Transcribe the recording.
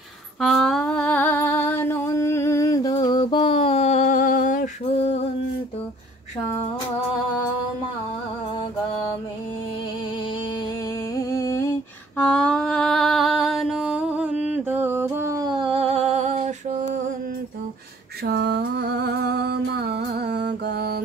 আনন্দ বসন্ত সমাগমে, আনন্দ বসন্ত সমাগমে।